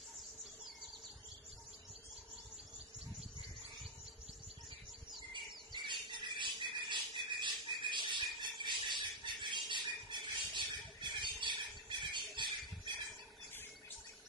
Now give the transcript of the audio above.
(no speech)